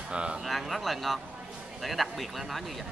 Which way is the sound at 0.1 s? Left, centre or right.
Right.